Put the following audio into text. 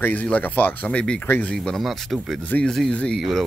Crazy like a fox. I may be crazy, but I'm not stupid. ZZZ.